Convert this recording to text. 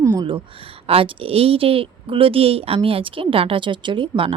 মূলো। আজ এইগুলো দিয়েই আমি আজকে ডাঁটা চচ্চড়ি বানাবো।